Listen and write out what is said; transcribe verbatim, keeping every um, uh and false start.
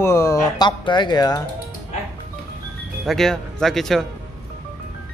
Tóc cái kìa. Ra kia, ra kia chơi.